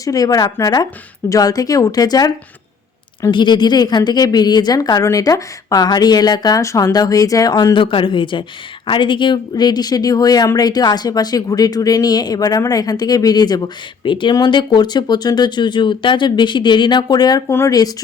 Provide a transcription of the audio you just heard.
এবার আপনারা জল থেকে উঠে যান, ধীরে ধীরে এখান থেকে বেরিয়ে যান, কারণ এটা পাহাড়ি এলাকা, সন্ধ্যা হয়ে যায়, অন্ধকার হয়ে যায়। আর এদিকে রেডি সেডি হয়ে আমরা একটু আশেপাশে ঘুরে টুরে নিয়ে এবার আমরা এখান থেকে বেরিয়ে যাব। পেটের মধ্যে করছে প্রচণ্ড চুচু, তা যে বেশি দেরি না করে আর কোনো।